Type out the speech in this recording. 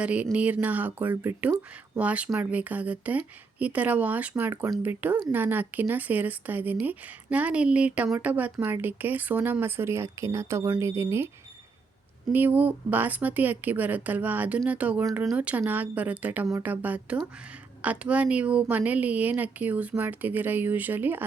ನೀರನ್ನ ಹಾಕ್ಕೊಳ್ಬಿಟ್ಟು ವಾಶ್ ಮಾಡಬೇಕಾಗತ್ತೆ. ಈ ಥರ ವಾಶ್ ಮಾಡ್ಕೊಂಡ್ಬಿಟ್ಟು ನಾನು ಅಕ್ಕಿನ ಸೇರಿಸ್ತಾ ಇದ್ದೀನಿ. ನಾನಿಲ್ಲಿ ಟೊಮೊಟೊ ಬಾತ್ ಮಾಡಲಿಕ್ಕೆ ಸೋನಾ ಮಸೂರಿ ಅಕ್ಕಿನ ತೊಗೊಂಡಿದ್ದೀನಿ. ನೀವು ಬಾಸ್ಮತಿ ಅಕ್ಕಿ ಬರುತ್ತಲ್ವ, ಅದನ್ನು ತೊಗೊಂಡ್ರೂ ಚೆನ್ನಾಗಿ ಬರುತ್ತೆ ಟೊಮೊಟೊ ಬಾತು. ಅಥವಾ ನೀವು ಮನೇಲಿ ಏನು ಅಕ್ಕಿ ಯೂಸ್ ಮಾಡ್ತಿದ್ದೀರಾ ಯೂಶ್ವಲಿ.